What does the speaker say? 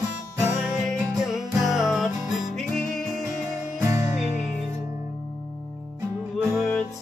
I cannot repeat the words.